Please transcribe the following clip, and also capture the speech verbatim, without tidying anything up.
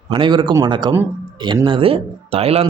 அனைவருக்கும் வணக்கம். என்னது, தாய்லாந்து?